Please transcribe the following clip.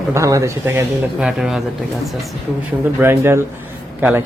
বাংলাদেশি টাকায় 2,18,000 টাকা। আচ্ছা আচ্ছা, খুব সুন্দর ব্রাইডাল কালেকশন।